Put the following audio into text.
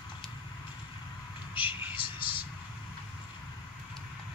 Jesus.